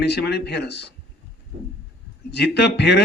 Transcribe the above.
Magnesium आणि ferrous. जिथं ferrous.